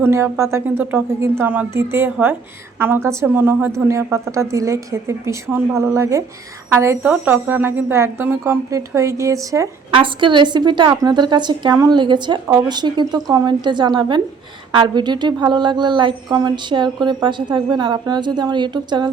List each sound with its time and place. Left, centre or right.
0.0 s a woman's voice: centre